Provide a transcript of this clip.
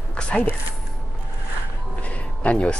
臭いです。何を。